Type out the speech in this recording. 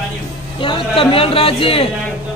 ಯಾಕ ಮೇಲ್ರಾಜಿ.